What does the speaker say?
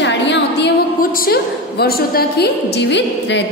झाड़ियां होती है वो कुछ वर्षों तक ही जीवित रहती।